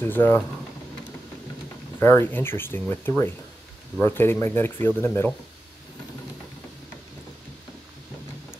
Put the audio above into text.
Is very interesting with three. The rotating magnetic field in the middle.